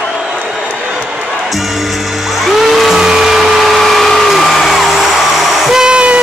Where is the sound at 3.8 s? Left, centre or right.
Centre.